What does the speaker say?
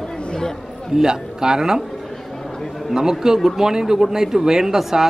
ഇല്ല. കാരണം നമുക്ക് good morning to good night വേണ്ട.